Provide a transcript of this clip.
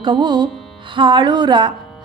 ಹಾಳೂರ.